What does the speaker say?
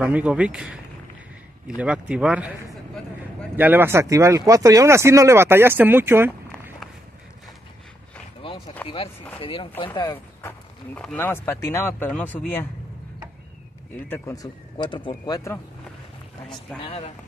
Amigo Vic, y le va a activar. Ya le vas a activar el 4 y aún así no le batallaste mucho, ¿eh? Lo vamos a activar, si se dieron cuenta, nada más patinaba, pero no subía. Y ahorita con su 4x4, ahí está. Nada.